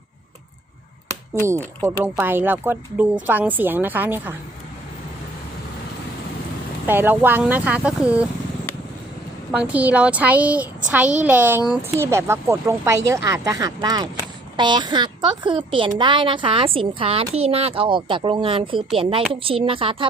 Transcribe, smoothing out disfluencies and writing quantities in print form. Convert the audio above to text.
นี่กดลงไปเราก็ดูฟังเสียงนะคะเนี่ยค่ะ แต่ระวังนะคะก็คือ บางทีเราใช้แรงที่แบบว่ากดลงไปเยอะอาจจะหักได้ แต่หักก็คือเปลี่ยนได้นะคะ สินค้าที่นาคเอาออกจากโรงงานคือเปลี่ยนได้ทุกชิ้นนะคะ ถ้า